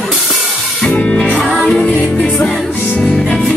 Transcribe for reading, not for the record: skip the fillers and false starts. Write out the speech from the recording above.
Hallo Lieblingsmensch.